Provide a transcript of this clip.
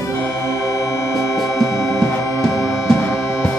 (no speech)